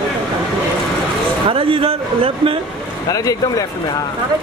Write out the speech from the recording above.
तारा जी इधर लेफ्ट में। तारा जी एकदम लेफ्ट में। हाँ।